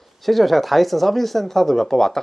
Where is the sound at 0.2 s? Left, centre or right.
Centre.